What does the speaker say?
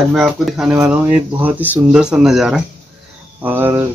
मैं आपको दिखाने वाला हूँ एक बहुत ही सुंदर सा नज़ारा। और।